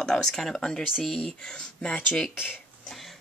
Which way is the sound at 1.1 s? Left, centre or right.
Centre.